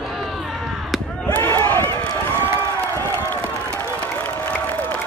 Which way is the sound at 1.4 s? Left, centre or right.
Left.